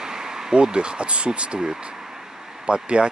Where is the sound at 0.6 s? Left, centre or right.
Right.